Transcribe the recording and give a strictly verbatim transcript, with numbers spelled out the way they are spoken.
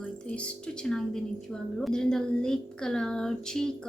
ಎಷ್ಟು ಚೆನ್ನಾಗಿದೆ ನಿಜವಾಗ್ಲೂ. ಇದರಿಂದ lip colour, cheek.